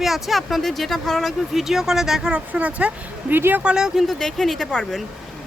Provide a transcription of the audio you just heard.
আছে। আপনাদের যেটা ভালো লাগবে ভিডিও কলে দেখার অপশন আছে, ভিডিও কলেও কিন্তু দেখে নিতে পারবেন।